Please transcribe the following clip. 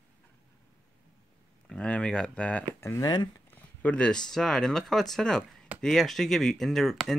And we got that. And then go to this side and look how it's set up. They actually give you in